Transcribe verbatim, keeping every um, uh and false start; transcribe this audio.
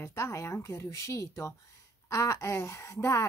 Realtà è anche riuscito a eh, dare.